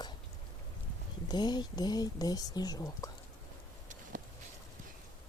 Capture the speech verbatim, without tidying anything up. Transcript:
Йде, йде, йде сніжок.